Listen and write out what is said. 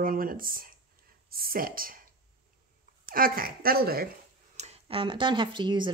On when it's set. Okay, that'll do. I don't have to use it.